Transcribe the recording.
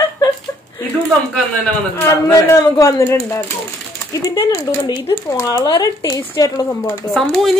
ഇതും നമുക്ക് അന്ന് തന്നെ വന്നിട്ടുണ്ടായിരുന്നു. അന്ന് തന്നെ നമുക്ക് വന്നിട്ടുണ്ടായിരുന്നു. ഇതിന്റെ തന്നെ ഉണ്ടെന്നുണ്ട്. ഇത് വളരെ ടേസ്റ്റി ആയിട്ടുള്ള സംഭവം. സംഭവം. ഇനി.